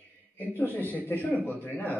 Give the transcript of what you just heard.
Entonces, yo no encontré nada.